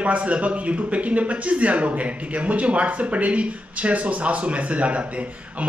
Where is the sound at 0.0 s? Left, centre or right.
Right.